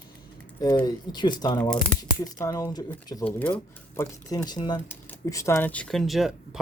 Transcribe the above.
200 tane varmış. 200 tane olunca 300 oluyor. Paketin içinden 3 tane çıkınca.